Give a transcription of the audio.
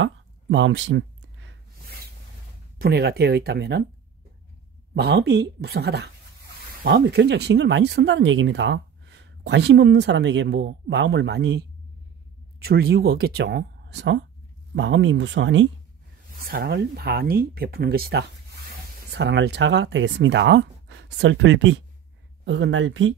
마음심 분해가 되어 있다면 마음이 무성하다. 마음이 굉장히 신경을 많이 쓴다는 얘기입니다. 관심 없는 사람에게 뭐 마음을 많이 줄 이유가 없겠죠. 그래서 마음이 무성하니 사랑을 많이 베푸는 것이다. 사랑할 자가 되겠습니다. 슬플 비, 어긋날 비.